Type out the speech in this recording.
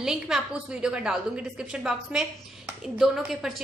Link मैं आपको उस वीडियो का डाल दूंगी डिस्क्रिप्शन बॉक्स में। इन दोनों के परचेज।